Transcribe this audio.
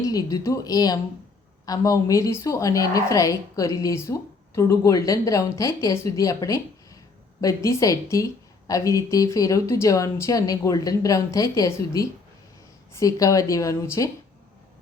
લીધું હતું એ આમાં ઉમેરીશું અને એને ફ્રાય કરી લઈશું. થોડું ગોલ્ડન બ્રાઉન થાય ત્યાં સુધી આપણે બધી સાઈડથી આવી રીતે ફેરવતું જવાનું છે અને ગોલ્ડન બ્રાઉન થાય ત્યાં સુધી શેકાવા દેવાનું છે.